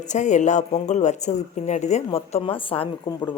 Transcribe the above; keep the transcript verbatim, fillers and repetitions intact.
வச்சா எல்லா பொங்கல் வச்சதுக்கு பின்னாடி தான் மொத்தமாக சாமி கும்பிடுவோம்.